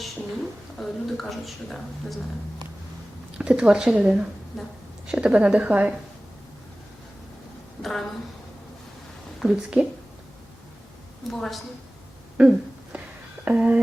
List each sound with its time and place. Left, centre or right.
0.8 s a woman's voice: centre
3.3 s speech: centre
7.8 s a woman's voice: centre
9.4 s speech: centre
11.3 s a woman's voice: centre
12.4 s speech: centre
12.9 s music: centre
13.4 s speech: centre